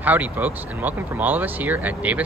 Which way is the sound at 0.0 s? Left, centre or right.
Centre.